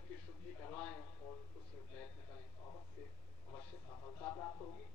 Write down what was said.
की शुद्धि करवाएं और उस प्रयत्न करें तो अवश्य अवश्य सफलता प्राप्त होगी।